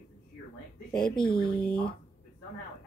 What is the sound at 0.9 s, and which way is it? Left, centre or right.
Speech, centre.